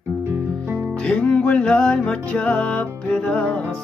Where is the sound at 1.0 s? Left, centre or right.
Centre.